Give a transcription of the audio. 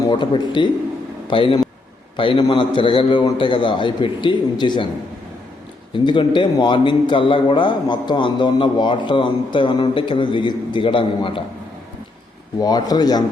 మూట పెట్టి పైన మన తిరగలు ఉంటాయి కదా, అవి పెట్టి ఉంచేసాను. ఎందుకంటే మార్నింగ్ కల్లా కూడా మొత్తం అందులో ఉన్న వాటర్ అంతా ఏమైనా ఉంటే కింద దిగడానికి అన్నమాట. వాటర్ ఎంత.